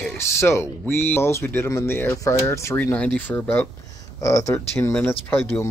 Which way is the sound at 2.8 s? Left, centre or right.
Centre.